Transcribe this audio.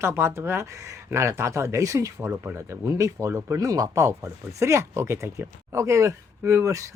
பார்த்துப்பேன். நான் தாத்தாவை தயவு செஞ்சு ஃபாலோ பண்ணாத, உன்னை ஃபாலோ பண்ணு, உங்கள் அப்பாவை ஃபாலோ பண்ணு, சரியா? Okay, thank you. Okay viewers.